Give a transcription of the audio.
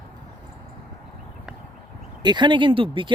এখানে কিন্তু বিকেল।